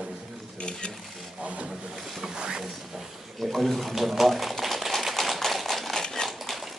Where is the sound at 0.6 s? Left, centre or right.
Left.